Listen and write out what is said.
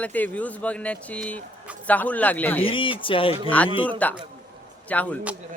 ते व्ह्यूज बघण्याची चाहूल लागलेली आहे. गहिरी इच्छा आहे, गहिरी. आतुरता, चाहूल.